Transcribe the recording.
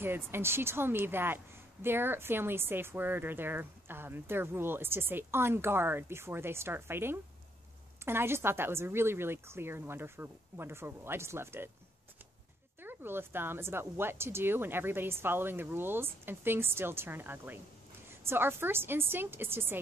Kids, and she told me that their family safe word or their rule is to say on guard before they start fighting. And I just thought that was a really, really clear and wonderful, wonderful rule. I just loved it. The third rule of thumb is about what to do when everybody's following the rules and things still turn ugly. So our first instinct is to say,